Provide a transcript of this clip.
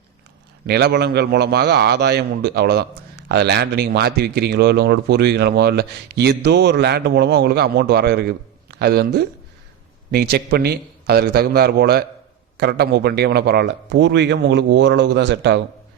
நிலபலன்கள் மூலமாக ஆதாயம் உண்டு, அவ்வளோதான். அது லேண்டு நீங்கள் மாற்றி விற்கிறீங்களோ இல்லை உங்களோட பூர்வீக நிலமோ இல்லை ஏதோ ஒரு லேண்டு மூலமாக உங்களுக்கு அமௌண்ட் வர இருக்குது. அது வந்து நீங்கள் செக் பண்ணி அதற்கு தகுந்தாற் போல் கரெக்டாக மூவ் பண்ணிட்டீங்க அப்படின்னா பரவாயில்ல. பூர்வீகம் உங்களுக்கு ஓரளவுக்கு தான் செட் ஆகும்.